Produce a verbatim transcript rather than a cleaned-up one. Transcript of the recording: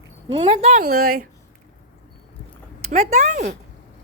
มึงไม่ต้องเลย ไม่ต้อง